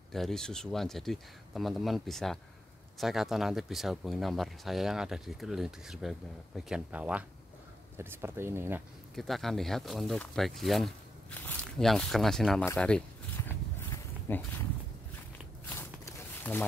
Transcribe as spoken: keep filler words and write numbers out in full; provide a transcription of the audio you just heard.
Dari susuan. Jadi teman-teman bisa cek atau nanti bisa hubungi nomor saya yang ada di link deskripsi bagian bawah. Jadi seperti ini. Nah, kita akan lihat untuk bagian yang kena sinar matahari. Nih, lumayan.